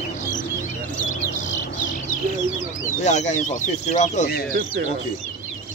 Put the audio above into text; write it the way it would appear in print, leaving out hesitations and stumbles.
Yeah, I got in for 50 rockers. Yeah. 50. Okay.